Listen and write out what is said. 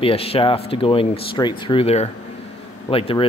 Be a shaft going straight through there like there